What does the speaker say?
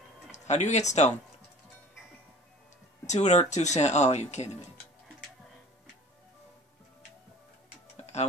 How do you get stone? 2 dirt, 2 sand. Oh, are you kidding me? How